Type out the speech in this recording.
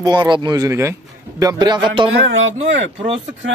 Bo'lgan родной o'ziniki. Bir yon qaptalmi? Родной, просто.